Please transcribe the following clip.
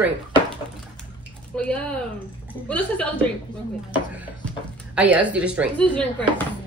Drink. Well, yeah. Well, let's just the other drink real quick. Oh yeah, let's do this drink. Let's do this drink first.